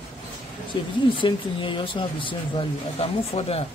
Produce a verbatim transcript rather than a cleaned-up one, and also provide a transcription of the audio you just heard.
So if you do the same thing here, you also have the same value. I can move further.